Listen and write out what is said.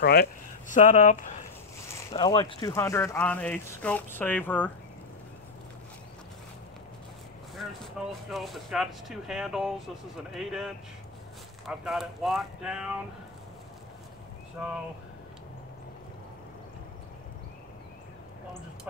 Right, set up the LX200 on a ScopeSaver. Here's the telescope. It's got its two handles. This is an 8-inch. I've got it locked down. So I'll just put